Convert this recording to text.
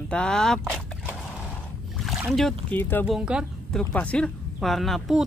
Mantap. Lanjut, kita bongkar truk pasir warna putih.